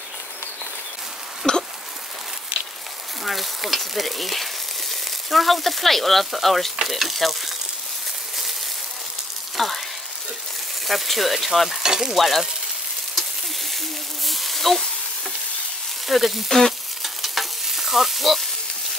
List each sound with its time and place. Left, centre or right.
1.5 s a sound: centre
3.3 s frying: centre
9.6 s frying: centre
10.9 s frying: centre
12.2 s frying: centre
14.2 s sizzle: centre
16.1 s frying: centre